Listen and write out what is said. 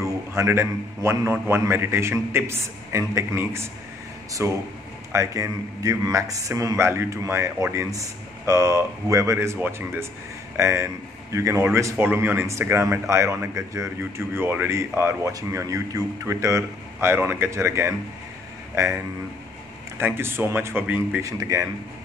101 meditation tips and techniques, so I can give maximum value to my audience, whoever is watching this. And you can always follow me on Instagram at Raunak Gajjar, YouTube, you already are watching me on YouTube, Twitter, Raunak Gajjar again. And thank you so much for being patient again.